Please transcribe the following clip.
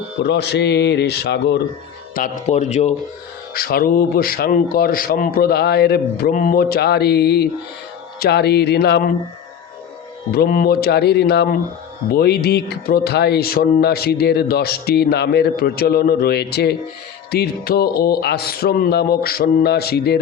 রসের সাগর। তাৎপর্য: স্বরূপ শঙ্কর সম্প্রদায়ের ব্রহ্মচারীর নাম। বৈদিক প্রথায় সন্ন্যাসীদের 10টি নামের প্রচলন রয়েছে। তীর্থ ও আশ্রম নামক সন্ন্যাসীদের।